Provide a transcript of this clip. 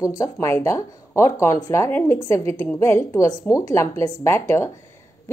Of maida or corn flour and mix everything well to a smooth lumpless batter.